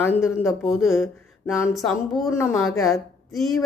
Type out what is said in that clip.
வாழ்ந்திருந்த போது நான் சம்பூர்ணமாக தீவிர.